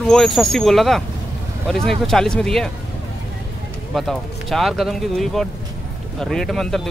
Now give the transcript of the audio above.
वो 180 बोल रहा था और इसने 140 में दिया है। बताओ, 4 कदम की दूरी पर रेट में अंतर।